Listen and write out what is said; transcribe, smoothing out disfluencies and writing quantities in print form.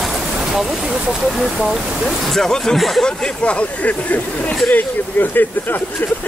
А вот его походные палки, да? Да, вот его походные палки. Трекинговые, да.